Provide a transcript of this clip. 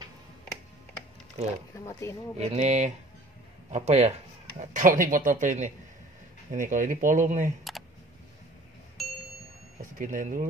Tuh. Ini apa ya? Nggak tahu nih buat apa ini. Ini kalau ini volume nih. Pasti pindahin dulu.